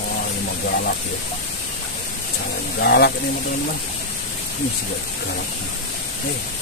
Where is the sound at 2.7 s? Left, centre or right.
Left.